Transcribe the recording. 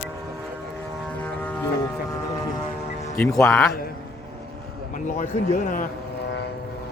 อยู่ กินขวา มันลอยขึ้นเยอะนะ